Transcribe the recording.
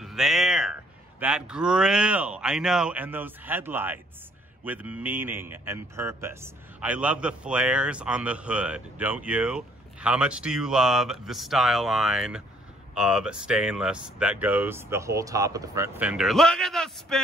There, that grill, I know, and those headlights with meaning and purpose. I love the flares on the hood, don't you? How much do you love the Styleline of stainless that goes the whole top of the front fender? Look at the spin!